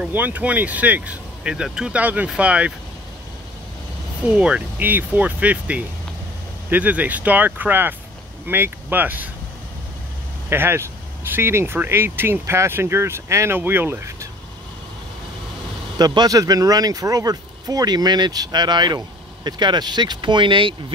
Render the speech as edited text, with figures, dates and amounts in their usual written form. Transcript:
126 is a 2005 Ford E450. This is a Starcraft make bus. It has seating for 18 passengers and a wheel lift. The bus has been running for over 40 minutes at idle. It's got a 6.8